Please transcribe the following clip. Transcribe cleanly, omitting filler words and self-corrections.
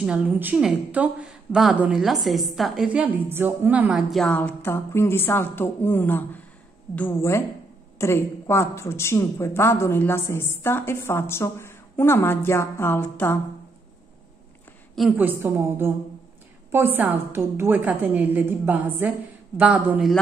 All'uncinetto, vado nella sesta e realizzo una maglia alta, quindi salto 1, 2, 3, 4, 5, vado nella sesta e faccio una maglia alta in questo modo. Poi salto 2 catenelle di base, vado nella